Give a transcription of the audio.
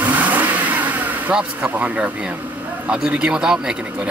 Drops a couple hundred RPM. I'll do it again without making it go down.